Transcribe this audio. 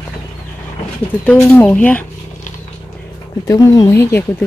Kuv tus tub mus thiab, kuv tus tub mus thiab ces kuv tus